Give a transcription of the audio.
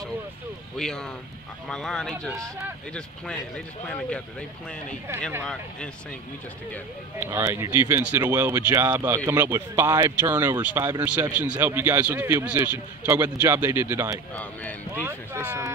So we, my line, they just playing. They just playing together. They playing, they in lock, in sync. We just together. All right, and your defense did a well of a job coming up with 5 turnovers, 5 interceptions to help you guys with the field position. Talk about the job they did tonight. Oh, man, the defense, they something.